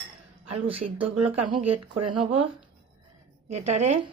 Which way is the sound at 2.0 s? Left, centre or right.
Right.